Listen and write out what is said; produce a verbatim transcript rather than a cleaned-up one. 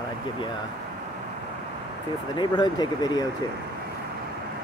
I'd give you a feel for the neighborhood and take a video too.